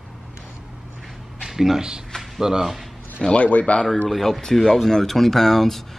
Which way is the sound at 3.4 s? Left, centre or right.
Left.